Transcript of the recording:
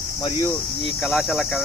మరియు ఈ కళాశాల.